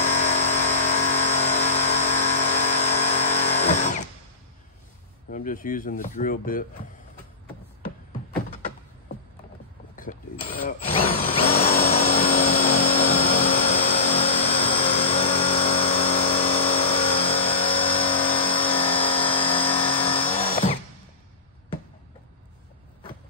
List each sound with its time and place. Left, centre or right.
0.0 s vehicle: left
5.3 s speech: left
9.9 s a sound: left
12.3 s vehicle: left
12.5 s vehicle: centre